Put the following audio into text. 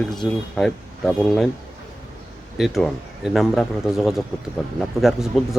6059981, এই নাম্বারে আপনার সাথে যোগাযোগ করতে পারবেন। আপনাকে আর কিছু বলতে?